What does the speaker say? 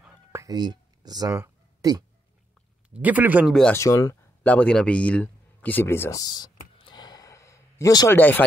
prezante. Guy Philippe jwenn liberasyon l, l ap antre nan peyi l ki se Plezans. Yon sòlda.